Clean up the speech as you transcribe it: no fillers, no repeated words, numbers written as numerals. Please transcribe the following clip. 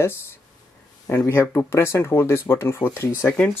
S, and we have to press and hold this button for 3 seconds.